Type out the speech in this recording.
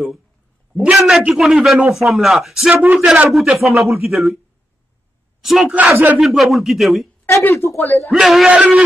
Gen nèg ki konn rive nan yon fanm la, se goute l al goute fanm lan pou l kite l wi. Se yon kraze l vin pran pou l kite wi. Epi l tou kole la. Men lè l.